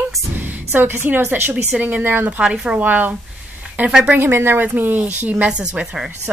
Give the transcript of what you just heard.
So, because he knows that she'll be sitting in there on the potty for a while. And if I bring him in there with me, he messes with her.